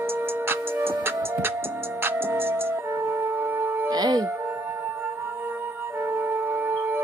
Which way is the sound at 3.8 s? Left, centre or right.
Right.